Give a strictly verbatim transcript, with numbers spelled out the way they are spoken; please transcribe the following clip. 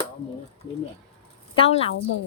หมูหรือเนื้อ เกาเหลาหมู